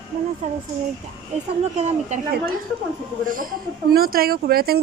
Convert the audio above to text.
Buenas tardes, señorita. ¿Está bloqueada mi tarjeta? La molesto con su cubreboca, por favor. No traigo cubreboca, tengo.